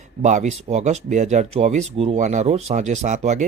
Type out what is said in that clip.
22 August 2024 ગુરુવારના રોજ સાંજે 7 વાગે.